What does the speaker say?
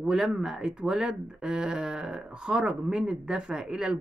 ولما اتولد خرج من الدفا إلى.